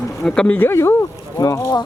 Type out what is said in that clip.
มันก็มีเยอะอยู่เนาะ